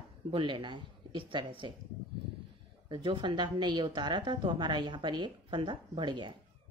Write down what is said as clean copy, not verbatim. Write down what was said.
बुन लेना है इस तरह से। तो जो फंदा हमने ये उतारा था तो हमारा यहाँ पर एक फंदा बढ़ गया है।